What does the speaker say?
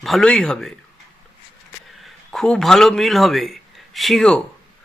ভালোই হবে, খুব ভালো মিল হবে। সিংহ।